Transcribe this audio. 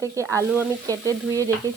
থেকে আলু আমি কেটে ধুয়ে রেখেছি।